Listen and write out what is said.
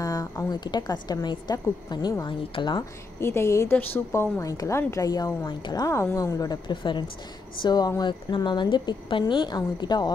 அவங்கக்கிட்ட கஸ்டமைஸ்டாக குக் பண்ணி வாங்கிக்கலாம். இதை எய்தர் சூப்பாகவும் வாங்கிக்கலாம், ட்ரையாகவும் வாங்கிக்கலாம், அவங்க அவங்களோட ப்ரிஃபரன்ஸ். ஸோ அவங்க நம்ம வந்து பிக் பண்ணி அவங்கக்கிட்ட.